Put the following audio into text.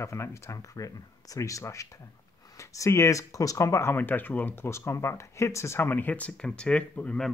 Have an anti-tank rating, 3/10. CA is close combat, how many dice you roll in close combat. Hits is how many hits it can take, but remember